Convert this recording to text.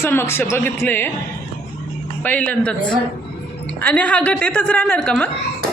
समक्ष बघितले पहिल्यांदाच. आणि हा गट येतच राहणार का मग?